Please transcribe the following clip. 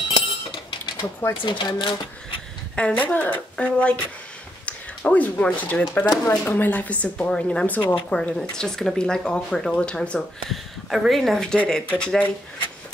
For quite some time now, and I never, I always want to do it, but then I'm like, oh, my life is so boring and I'm so awkward and it's just gonna be like awkward all the time, so I really never did it. But today